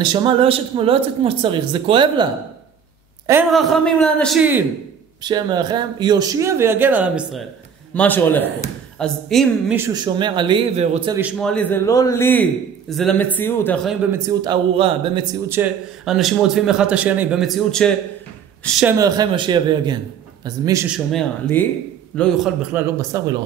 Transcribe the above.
הנשמה לא יוצאת כמו שצריך, זה כואב לה. אין רחמים לאנשים. השם ירחם, יושיע ויגן על עם ישראל. מה שהולך פה. אז אם מישהו שומע לי ורוצה לשמוע לי, זה לא לי, זה למציאות. אנחנו חיים במציאות ארורה, במציאות שאנשים רודפים אחד את השני, במציאות שהשם ירחם יושיע ויגן. אז מי ששומע לי, לא יאכל בכלל לא בשר ולא.